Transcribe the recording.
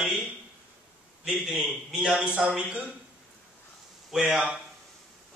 Lived in Minami Sanriku, where